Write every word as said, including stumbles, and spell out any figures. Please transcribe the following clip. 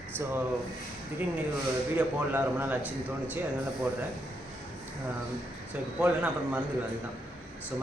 So திடீர்னு video போடலாம், ரொம்ப நாள் ஆச்சுன்னு தோணுச்சு, அதனால போடுறேன். ஸோ இப்போ போடலன்னா அப்புறம் மறந்துடுவேன், அதுதான். ஸோ.